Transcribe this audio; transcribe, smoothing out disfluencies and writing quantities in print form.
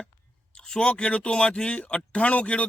100 ખેડૂતોમાંથી 98 ખેડૂત.